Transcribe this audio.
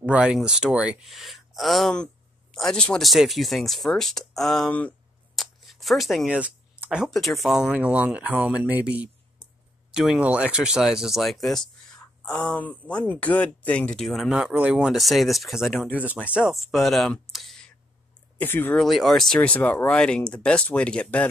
Writing the story. I just want to say a few things first. First thing is, I hope that you're following along at home and maybe doing little exercises like this. One good thing to do, and I'm not really one to say this because I don't do this myself, but if you really are serious about writing, the best way to get better